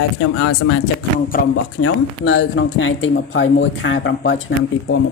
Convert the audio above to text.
ខ្ញុំឲ្យសមាជិកក្នុងក្រុមរបស់ខ្ញុំនៅក្នុងថ្ងៃទី21ខែ7ឆ្នាំ។